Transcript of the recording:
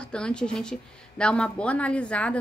Importante a gente dar uma boa analisada.